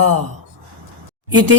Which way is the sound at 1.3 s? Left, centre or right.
Right.